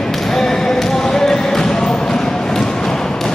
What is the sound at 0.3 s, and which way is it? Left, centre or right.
Basketball bounce, centre.